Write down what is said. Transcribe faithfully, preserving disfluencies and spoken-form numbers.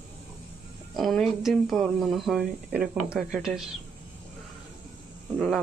অনেক দিন পর মনে হয় এরকম প্যাকেটের। লাল।